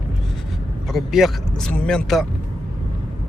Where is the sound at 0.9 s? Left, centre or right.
Centre.